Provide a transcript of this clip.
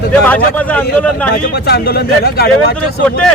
ते भाजपाचं आंदोलन नाही. भाजपचं आंदोलन झालं. गाढवाच्या देवेंद्र कोटे.